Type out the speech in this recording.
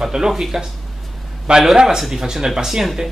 Patológicas, valorar la satisfacción del paciente.